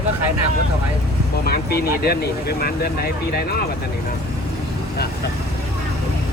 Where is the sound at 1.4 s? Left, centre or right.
Left.